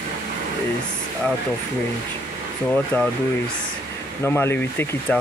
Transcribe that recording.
It's out of range. So what I'll do is, normally we take it out.